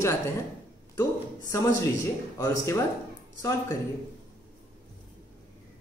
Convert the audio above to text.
चाहते हैं तो समझ लीजिए और उसके बाद सॉल्व करिए।